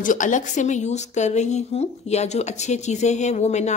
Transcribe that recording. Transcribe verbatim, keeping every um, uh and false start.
जो अलग से मैं यूज़ कर रही हूँ या जो अच्छी चीज़ें हैं वो मैंने।